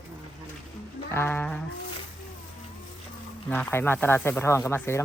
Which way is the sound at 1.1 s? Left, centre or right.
Centre.